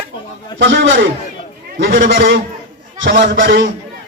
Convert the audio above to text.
শ্বশুর বাড়ি, নিজের বাড়ি, সমাজ বাড়ি।